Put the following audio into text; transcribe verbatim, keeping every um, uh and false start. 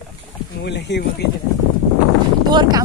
ମୁଁ ଲାଗି ପକେଇଥିଲା। ତୋର।